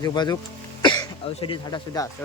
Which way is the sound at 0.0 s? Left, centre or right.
Centre.